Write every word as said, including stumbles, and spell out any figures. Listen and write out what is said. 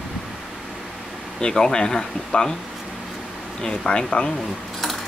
Dây cổ hàng ha, một tấn, dây tải một tấn.